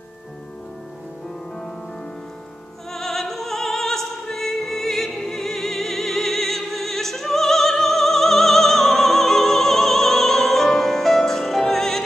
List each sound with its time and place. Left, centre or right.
2.9 s opera: centre